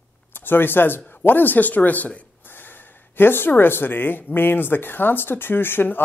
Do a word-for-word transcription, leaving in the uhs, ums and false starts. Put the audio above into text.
So he says, what is historicity? Historicity means the constitution